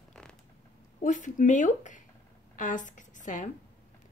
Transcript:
With milk? Asked Sam.